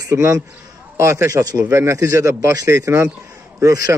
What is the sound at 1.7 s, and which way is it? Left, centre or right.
Speech, right.